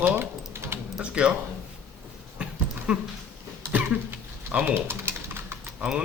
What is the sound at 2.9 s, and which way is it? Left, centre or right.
Speech, centre.